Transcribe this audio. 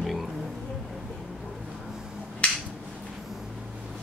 Mình.